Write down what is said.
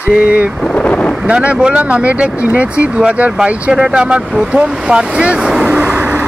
যে না না বললাম আমি এটা কিনেছি 2022-এর, এটা আমার প্রথম পারচেজ।